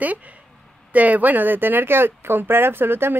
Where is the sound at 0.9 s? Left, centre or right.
Right.